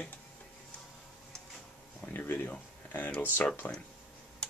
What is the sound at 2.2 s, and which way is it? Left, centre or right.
Speech, left.